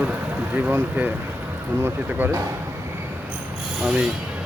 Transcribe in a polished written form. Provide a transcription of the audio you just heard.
জীবনকে উন্মোচিত করে। আমি।